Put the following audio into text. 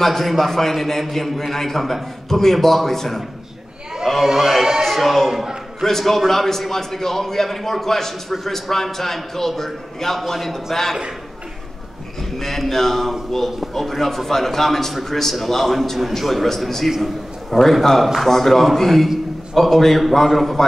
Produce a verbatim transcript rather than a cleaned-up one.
My dream by fighting in the M G M Grand. I ain't come back. Put me in Barclays Center. All right, so Chris Colbert obviously wants to go home. Do we have any more questions for Chris Primetime Colbert? We got one in the back. And then uh, we'll open it up for final comments for Chris and allow him to enjoy the rest of his evening. All right, uh, Ron Goodall. Oh, over here, Ron Goodall for